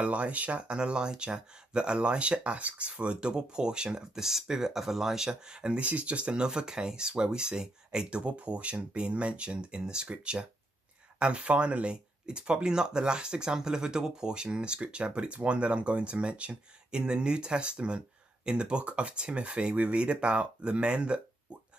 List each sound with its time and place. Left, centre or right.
0.0 s speech: right